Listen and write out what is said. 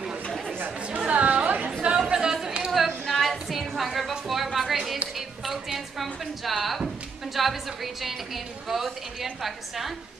Hello. So for those of you who have not seen Bhangra before, Bhangra is a folk dance from Punjab. Punjab is a region in both India and Pakistan.